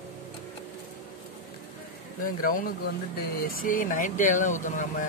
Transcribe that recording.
கிரவுண்டுக்கு வந்துட்டு SCI 90 தான் ஊற்றணும். நம்ம.